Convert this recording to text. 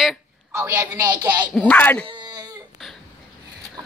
Oh, he has an AK. Run!